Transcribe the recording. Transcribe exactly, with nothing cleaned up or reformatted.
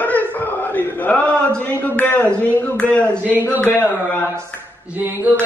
That song? I don't even know. Oh, jingle bell, jingle bell, jingle bell rocks. Jingle.